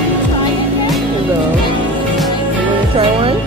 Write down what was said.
No. You want to try one?